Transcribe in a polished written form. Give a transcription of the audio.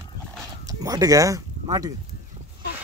மாட்டுக்கு. மாட்டுக்கு.